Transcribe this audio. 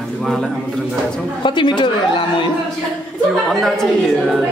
हामीले उहाँलाई आमन्त्रण गरेका छौँ। कति मिटर लामो यो? यो अन्दाजी?